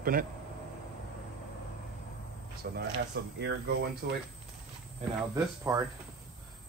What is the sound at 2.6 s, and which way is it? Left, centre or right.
Speech, right.